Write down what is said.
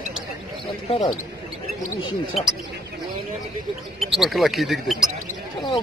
الكرادة ماشي انت. تبارك الله كيدقدق.